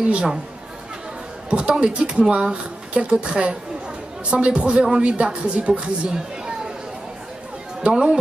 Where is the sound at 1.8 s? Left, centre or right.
Right.